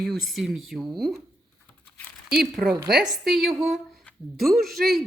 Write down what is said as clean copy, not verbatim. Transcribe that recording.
Сім'ю і провести його дуже й